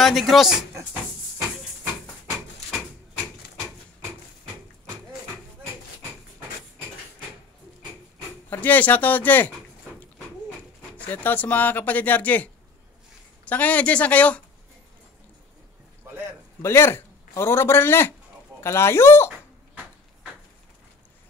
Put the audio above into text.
Negros. RJ, shout out RJ. Shout out sa mga kapatid ni RJ. Saan kayo, RJ? Saan kayo? Baler. Baler. Aurora Barel na. Kalayo.